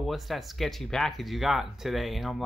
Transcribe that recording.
What's that sketchy package you got today? And I'm